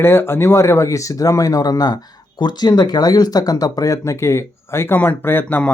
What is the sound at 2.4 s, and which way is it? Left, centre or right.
A man's voice, left.